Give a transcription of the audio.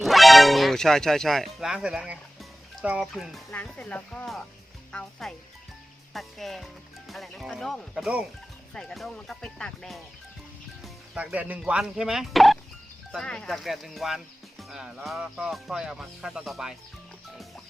โอ้ใช่ใช่ใช่ล้างเสร็จแล้วไงต้องมาผึ่ง ล้างเสร็จแล้วก็เอาใส่ตะแกรงอะไรนะกระด้ง กระด้ง ใส่กระด้งแล้วก็ไปตากแดด ตากแดด1 วันใช่ไหมตาก ใช่ค่ะ ตากแดด1 วัน แล้วก็ค่อยเอามาขั้นตอนต่อไป